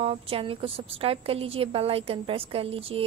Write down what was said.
Channel को subscribe कर लीजिए, bell icon press कर लीजिए।